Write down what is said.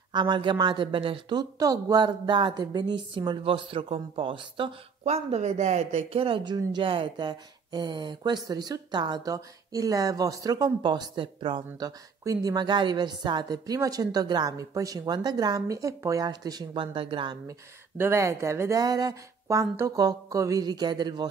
Amalgamate bene il tutto, guardate benissimo il vostro composto. Quando vedete che raggiungete questo risultato, il vostro composto è pronto. Quindi magari versate prima 100 grammi, poi 50 grammi e poi altri 50 grammi. Dovete vedere quanto cocco vi richiede il vostro.